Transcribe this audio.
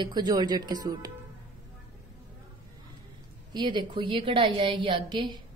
देखो जॉर्जेट के सूट, ये देखो ये कढ़ाई आएगी आगे।